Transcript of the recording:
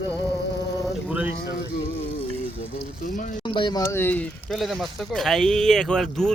ভাই, এই পেলে মাছটা খাই একবার দূর।